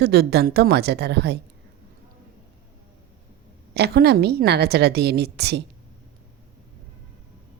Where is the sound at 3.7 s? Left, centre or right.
Right.